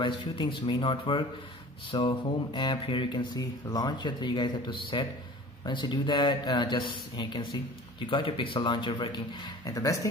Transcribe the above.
Few things may not work. So home app, here you can see launcher that you guys have to set. Once you do that, just you can see you got your Pixel Launcher working. And the best thing